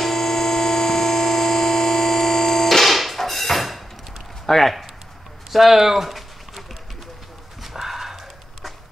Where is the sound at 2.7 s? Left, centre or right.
Centre.